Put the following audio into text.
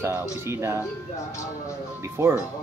Sa opisina before.